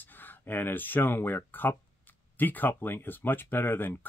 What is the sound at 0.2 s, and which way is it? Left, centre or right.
Speech, left.